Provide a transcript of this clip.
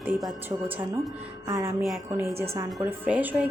দেখতেই পাচ্ছ গোছানো। আর আমি এখন এই যে স্নান করে ফ্রেশ হয়ে।